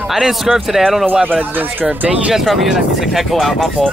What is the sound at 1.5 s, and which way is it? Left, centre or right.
Speech, right.